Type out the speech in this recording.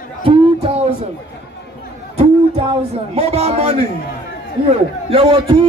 2,000. 2,000. Mobile money. Yo. Yɛwɔ two.